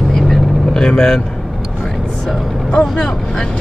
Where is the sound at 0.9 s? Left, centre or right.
Centre.